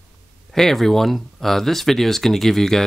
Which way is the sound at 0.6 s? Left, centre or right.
Centre.